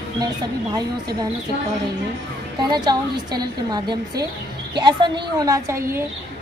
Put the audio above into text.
मैं सभी भाइयों से बहनों से कह रही हूँ, कहना चाहूँगी इस चैनल के माध्यम से कि ऐसा नहीं होना चाहिए।